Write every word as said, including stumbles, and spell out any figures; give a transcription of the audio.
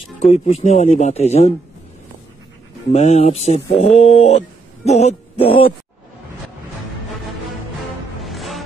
कोई पूछने वाली बात है जान? मैं आपसे बहुत बहुत बहुत।